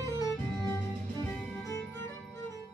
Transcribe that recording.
(no speech)